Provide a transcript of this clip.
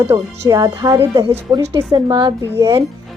હતો, જે આધારે દહેજ પોલીસ સ્ટેશનમાં બીએન.